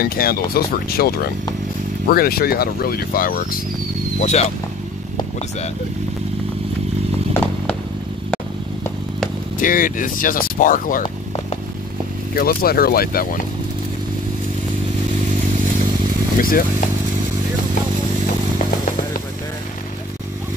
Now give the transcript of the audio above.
Candles. Those were children. We're going to show you how to really do fireworks. Watch out. What is that? Dude, it's just a sparkler. Here, let's let her light that one. Let me see it.